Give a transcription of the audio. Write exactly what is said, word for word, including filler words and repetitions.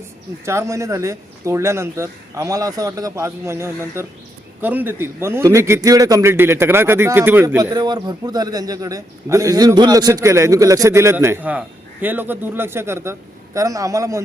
चार महिने झाले तोडल्यानंतर. आम्हाला असं वाटतं का पाच महिन्यानंतर करून देतील, बनवून. तुम्ही किती वेळा कंप्लेंट दिली, तक्रार कधी किती वेळ आता आमचे दिली? पत्रेवार भरपूर झाले त्यांच्याकडे आणि हे लोकं अजून दुर्लक्षित केलंय, आपल्याकडे लक्ष दिलंच नाही. हा, हे लोक दुर्लक्ष करतात कारण आम्हाला.